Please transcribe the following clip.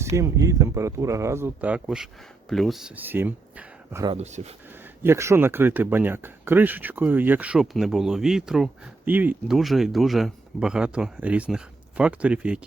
7 і температура газу також плюс 7 градусів. Якщо накрити баняк кришечкою, якщо б не було вітру, і дуже і дуже багато різних факторів, які